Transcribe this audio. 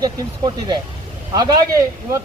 ತಿಳಿಸ್ಕೊಟ್ಟಿದೆ. ಹಾಗಾಗಿ ಇವತ್ತು.